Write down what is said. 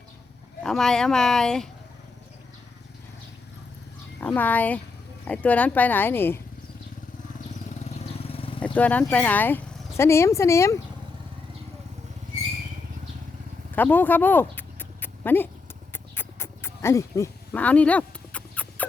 เอาใหม่เอาใหม่ เอาใหม่ไอตัวนั้นไปไหนนี่ ไอตัวนั้นไปไหน สนิมสนิม คาบูคาบู มานี่ อันนี้นี่มาเอานี่เร็ว